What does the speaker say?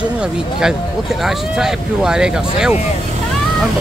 Only a wee kid. Look at that, she's trying to pull her egg herself.